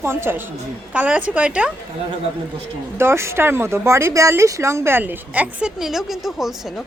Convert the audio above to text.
50। Colour আছে কয়টা? Colour হবে আপনার 10টার মতো। 10টার মতো। Body 42, long 42। এক সেট নিলেও কিন্তু হোলসেল।